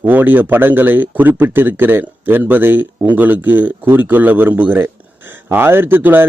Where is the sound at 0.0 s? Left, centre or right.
Right.